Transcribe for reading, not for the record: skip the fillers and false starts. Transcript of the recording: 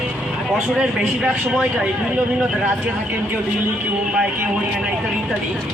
বছরের বেশিরভাগ সময়টাই ভিন্ন ভিন্ন রাজ্যে থাকেন, কেউ দিল্লি, কেউ মুম্বাই, কেউ হরিয়ানা ইত্যাদি ইত্যাদি।